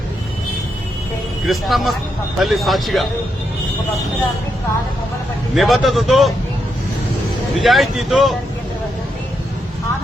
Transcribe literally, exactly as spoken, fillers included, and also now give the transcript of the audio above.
కృష్ణమ్మ తల్లి సాక్షిగా నిబద్ధతతో, నిజాయితీతో.